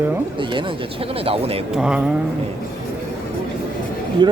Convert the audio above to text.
근데 얘는 이제 최근에 나온 애고. 아. 예.